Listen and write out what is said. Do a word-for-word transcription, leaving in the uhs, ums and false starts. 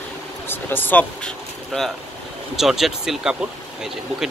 এটা সফট, এটা georgette silk কাপড়। এই যে বুকের।